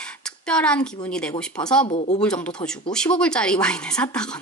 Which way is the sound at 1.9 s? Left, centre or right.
Left.